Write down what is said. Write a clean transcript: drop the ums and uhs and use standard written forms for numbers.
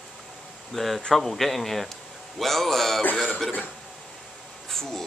The trouble getting here. Well, we had a bit of a fool.